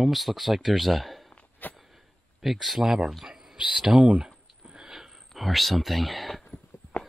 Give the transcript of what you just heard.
Almost looks like there's a big slab of stone or something.